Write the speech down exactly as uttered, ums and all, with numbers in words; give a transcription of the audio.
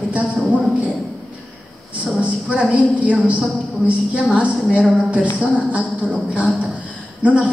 Capitato uno che, insomma, sicuramente io non so come si chiamasse, ma era una persona altolocata, non ha.